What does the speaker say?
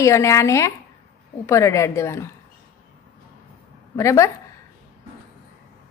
અને આને ઉપર અડાડી દેવાનું, બરાબર?